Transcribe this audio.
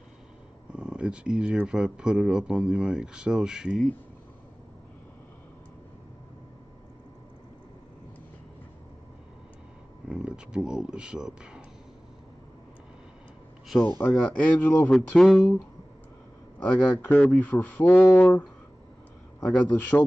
It's easier if I put it up on my Excel sheet. And let's blow this up. So I got Angelo for 2. I got Kirby for 4. I got the Show.